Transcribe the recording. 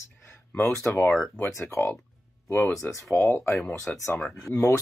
Most of our, what's it called? What was this, fall? I almost said summer. Most